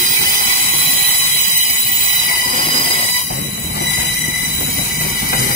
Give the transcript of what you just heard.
(no speech)